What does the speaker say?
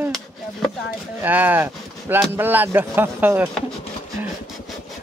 Nggak bisa itu. Ya, pelan-pelan dong.